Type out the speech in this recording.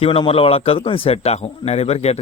தீவன முறையில் வளர்க்கறதுக்கும் செட் ஆகும். நிறைய பேர் கேட்டு.